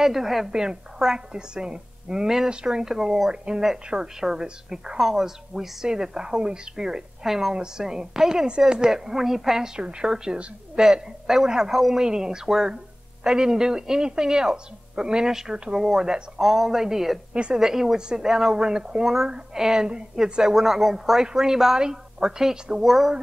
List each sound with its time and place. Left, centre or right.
0.0 s a woman's voice: centre
9.8 s a woman's voice: centre
16.3 s speech: centre
17.3 s a woman's voice: right
17.6 s a woman's voice: centre
20.4 s a woman's voice: centre